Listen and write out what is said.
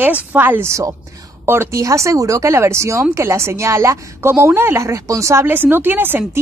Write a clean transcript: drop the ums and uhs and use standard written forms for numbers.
Es falso. Ortiz aseguró que la versión que la señala como una de las responsables no tiene sentido.